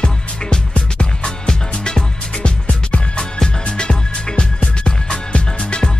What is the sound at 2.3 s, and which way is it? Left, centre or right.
Music, left.